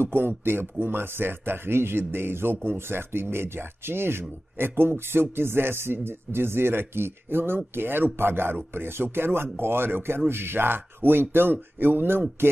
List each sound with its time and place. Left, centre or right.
0.0 s speech: right